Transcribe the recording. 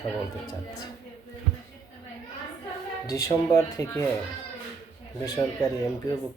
বলতে চাচ্ছি। ডিসেম্বর থেকে বেসরকারি এমপিওভুক্ত।